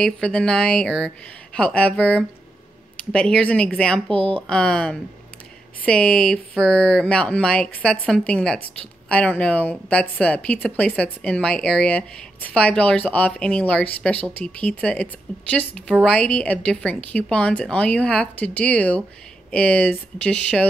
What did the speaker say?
For the night or however. But here's an example. Say for Mountain Mike's, that's something that's, I don't know, that's a pizza place that's in my area. It's $5 off any large specialty pizza. It's just variety of different coupons, and all you have to do is just show